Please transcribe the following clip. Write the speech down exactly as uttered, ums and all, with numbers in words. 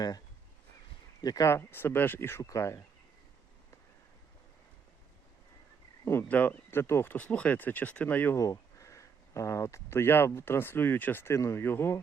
Яка себе ж і шукає. Ну, для, для того, хто слухає, це частина його. А, от, то я транслюю частину його.